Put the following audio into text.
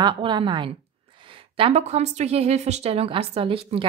Oder nein? Dann bekommst du hier Hilfestellung aus der lichten.